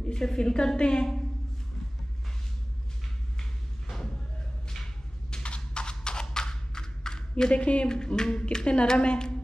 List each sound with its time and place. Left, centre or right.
0.1 s a woman's voice: centre
5.3 s clip-clop: left
7.5 s speech: left
7.9 s a woman's voice: centre